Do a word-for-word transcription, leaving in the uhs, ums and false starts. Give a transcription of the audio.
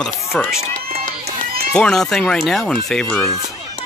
The first. Four nothing right now in favor of